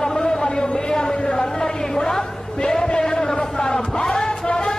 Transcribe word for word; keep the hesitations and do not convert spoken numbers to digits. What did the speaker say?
మరియు మీడియా మిత్రులందరికీ కూడా పేరు పేరున నమస్కారం. భారత్.